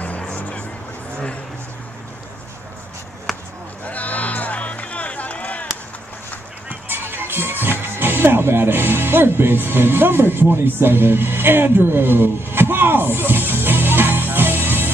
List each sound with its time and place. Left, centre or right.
0.0 s music: left
3.3 s basketball bounce: centre
3.8 s music: left
6.9 s music: right
7.9 s speech: right
13.3 s music: right